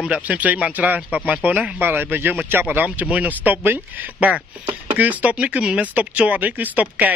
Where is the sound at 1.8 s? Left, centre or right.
Right.